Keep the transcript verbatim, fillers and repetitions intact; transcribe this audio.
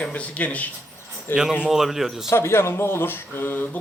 Geniş. E, Yanılma olabiliyor diyorsun. Tabii yanılma olur. E, bu